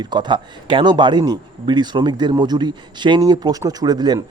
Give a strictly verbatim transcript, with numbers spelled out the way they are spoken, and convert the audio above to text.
কথা। কেন বাড়েনি বিড়ি শ্রমিকদের মজুরি, সেই নিয়ে প্রশ্ন ছুড়ে দিলেন।